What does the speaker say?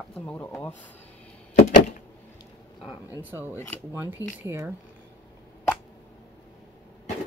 The motor off. And so it's one piece here.